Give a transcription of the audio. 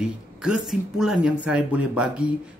Kesimpulan yang saya boleh bagi.